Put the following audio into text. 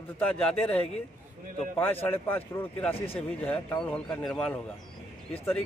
उपलब्धता ज़्यादा रहेगी तो 5-5.5 करोड़ की राशि से भी जो है टाउन हॉल का निर्माण होगा। इस तरीके।